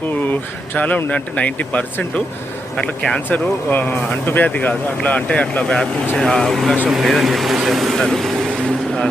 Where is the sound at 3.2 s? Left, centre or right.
Left.